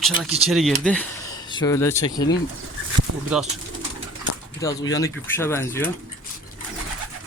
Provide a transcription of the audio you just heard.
Uçarak içeri girdi. Şöyle çekelim. Bu biraz uyanık bir kuşa benziyor.